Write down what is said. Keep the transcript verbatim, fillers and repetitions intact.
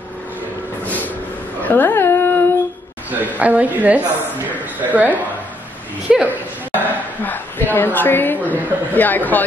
Hello. I like this brick. Cute. Pantry. Yeah, I call